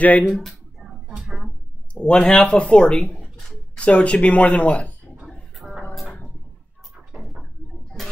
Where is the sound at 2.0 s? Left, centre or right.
Centre.